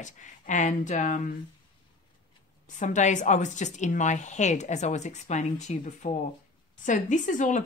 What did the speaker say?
And some days I was just in my head, as I was explaining to you before. So this is all